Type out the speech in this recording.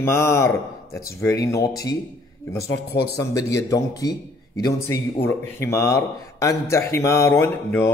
Himar. That's very naughty. You must not call somebody a donkey. You don't say you are himar. Anta himarun. No.